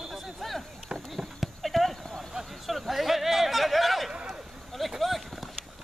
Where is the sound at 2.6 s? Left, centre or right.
Centre.